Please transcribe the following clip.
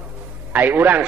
Ai urang.